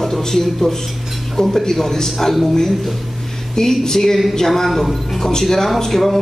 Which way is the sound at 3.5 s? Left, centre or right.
Centre.